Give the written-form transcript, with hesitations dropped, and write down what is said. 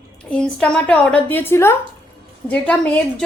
ইনস্টামার্টে order দিয়েছিল, যেটা মেয়ের।